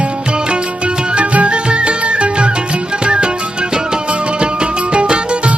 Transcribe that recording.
(no speech)